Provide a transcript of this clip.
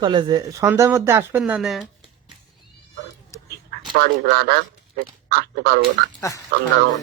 কলেজে। সন্ধ্যার মধ্যে আসবেন না নে? সরি ব্রাদার, আসতে পারবো না সন্ধ্যার মধ্যে।